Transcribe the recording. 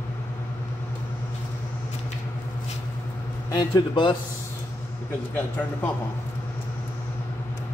And to the bus, because it's got to turn the pump on.